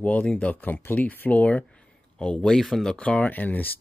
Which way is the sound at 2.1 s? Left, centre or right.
Centre.